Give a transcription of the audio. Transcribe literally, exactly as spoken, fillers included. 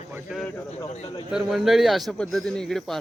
तर मंडळी, अशा पद्धतीने इकडे.